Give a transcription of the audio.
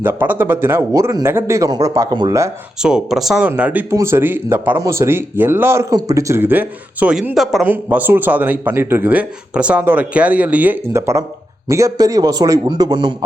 இந்த படத்தை பற்றின ஒரு நெகட்டிவ் கமெண்ட் கூட பார்க்க முடியல. ஸோ பிரசாந்தோட நடிப்பும் சரி, இந்த படமும் சரி, எல்லாருக்கும் பிடிச்சிருக்குது. ஸோ இந்த படமும் வசூல் சாதனை பண்ணிட்டு இருக்குது. பிரசாந்தோட கேரியர்லேயே இந்த படம் மிகப்பெரிய வசூலை உண்டு பண்ணும்.